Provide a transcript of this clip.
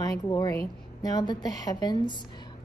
My glory. Now that the heavens